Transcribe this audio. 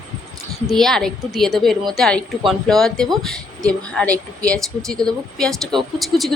দিয়ে আর একটু দিয়ে দেবো এর মধ্যে, আর একটু কর্নফ্লাওয়ার দেবো, দিয়ে আর একটু পেঁয়াজ কুচি দেবো। পেঁয়াজটাকে কুচি কুচি।